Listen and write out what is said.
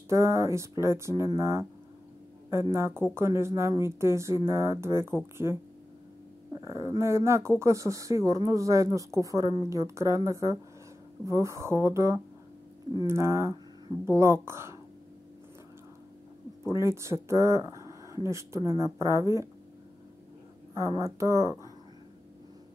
Изплетени на една кука, не знам и тези на две куки. На една кука със сигурност, заедно с куфара ми ги откраднаха във входа на блок. Полицията нищо не направи, ама то.